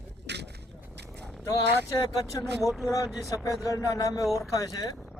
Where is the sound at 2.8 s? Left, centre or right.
Left.